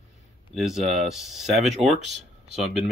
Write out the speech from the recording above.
Is Savage Orcs. So I've been